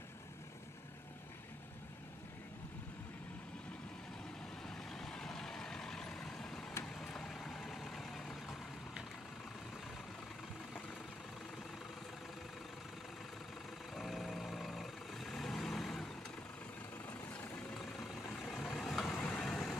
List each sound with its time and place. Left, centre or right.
4.6 s vehicle: centre
13.9 s vehicle: centre
18.4 s vehicle: left
18.7 s vehicle: centre